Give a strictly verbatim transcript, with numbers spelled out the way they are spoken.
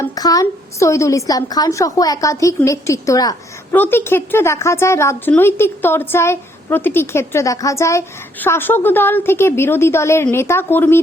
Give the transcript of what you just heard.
খান, সৈদুল ইসলাম খান সহ একাধিক নেতৃত্বরা। প্রতি ক্ষেত্রে দেখা যায় রাজনৈতিক চর্চায়, প্রতিটি ক্ষেত্রে দেখা যায় শাসক দল থেকে বিরোধী দলের নেতা কর্মী।